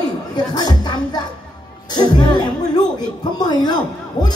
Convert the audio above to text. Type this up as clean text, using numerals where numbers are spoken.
จะฆาตกรรมซะ เสียงแหลมเหมือนลูกอีก ทำไมเล่า โอ้ย